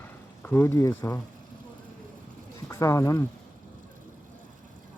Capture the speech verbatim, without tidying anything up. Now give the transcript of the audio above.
거리에서 식사하는.